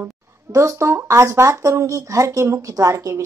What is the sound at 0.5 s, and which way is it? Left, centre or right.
A woman's voice, right.